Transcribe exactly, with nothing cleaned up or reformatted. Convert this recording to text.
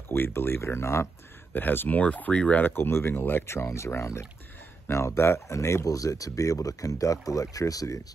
Weed, believe it or not, that has more free radical moving electrons around it. Now that enables it to be able to conduct electricity.